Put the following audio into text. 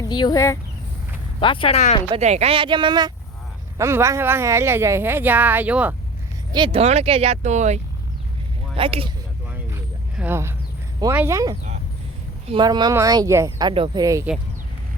દીયું હે વાસણા બધાય કાંઈ આજે મામા અમે વાહે વાહે હાલ્યા જાય હે. જા જો કે ધણ કે જાતું હોય એટલે. હા, હું આવી જાય ને, મારો મામા આવી જાય આડો ફેરાઈ કે.